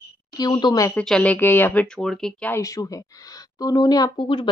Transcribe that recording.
क्यों तुम ऐसे चले गए या फिर छोड़ के, क्या इशू है। तो उन्होंने आपको कुछ।